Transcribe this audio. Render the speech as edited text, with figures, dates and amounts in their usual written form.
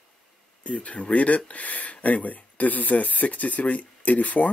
You can read it. Anyway, this is a 6384.